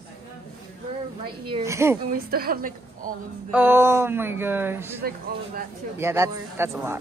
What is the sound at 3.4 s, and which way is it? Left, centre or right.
Speech, centre.